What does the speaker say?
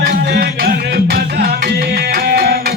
Karuppasamy.